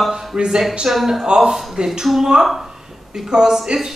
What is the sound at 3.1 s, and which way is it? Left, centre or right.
Speech, right.